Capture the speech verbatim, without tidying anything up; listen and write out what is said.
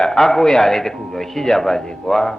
အားကိုးရာလေးတစ်ခုတော့ရှိကြပါစေကွာ။